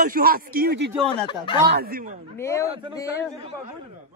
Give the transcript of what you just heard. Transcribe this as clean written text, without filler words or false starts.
O churrasquinho de Jonathan. Quase, mano. Meu Deus.